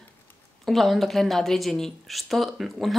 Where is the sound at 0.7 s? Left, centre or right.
Centre.